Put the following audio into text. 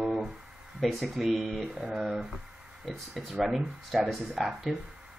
Basically, it's running, status is active.